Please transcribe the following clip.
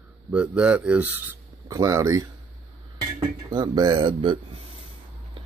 But that is cloudy. Not bad, but.